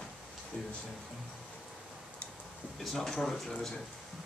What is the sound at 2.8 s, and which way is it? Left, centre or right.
Speech, centre.